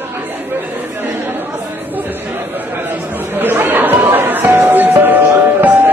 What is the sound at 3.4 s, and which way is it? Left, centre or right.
Music, right.